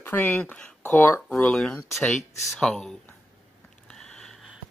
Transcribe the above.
Supreme Court ruling takes hold.